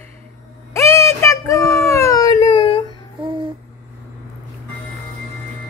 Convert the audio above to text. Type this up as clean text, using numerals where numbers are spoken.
Eita, Colo!